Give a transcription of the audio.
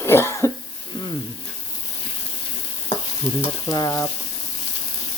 กินแล้วครับ